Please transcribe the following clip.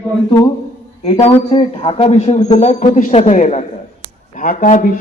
কিন্তু এটা হচ্ছে ঢাকা বিশ্ববিদ্যালয় প্রতিষ্ঠাতার এলাকা। ঢাকা।